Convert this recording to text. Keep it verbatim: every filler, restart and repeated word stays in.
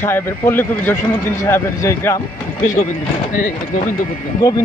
সাহেবের পল্লী কবি জসীমউদ্দিন সাহেবের যে গ্রাম গোবিন্দ গোবিন্দপুর। গোবিন্দ।